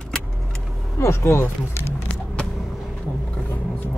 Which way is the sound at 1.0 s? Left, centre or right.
Left.